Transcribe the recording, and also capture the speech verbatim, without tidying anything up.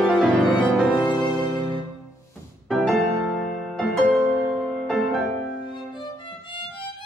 (no speech)